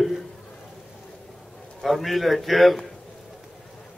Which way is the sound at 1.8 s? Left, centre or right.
Centre.